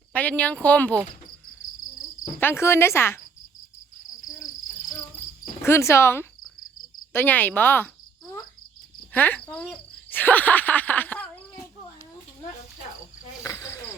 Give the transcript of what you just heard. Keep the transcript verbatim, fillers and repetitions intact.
ไปจนยังโคมผู้ กลางคืนได้สะ คืนสอง ตัวใหญ่บ่ ฮะ สองนิ้ว สองยังไงกูอ่ะ